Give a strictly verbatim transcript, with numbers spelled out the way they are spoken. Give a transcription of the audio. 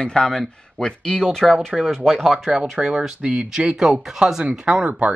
In common with Eagle travel trailers, White Hawk travel trailers, the Jayco cousin counterpart.